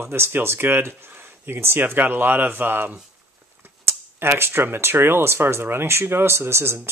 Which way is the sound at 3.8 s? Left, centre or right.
Right.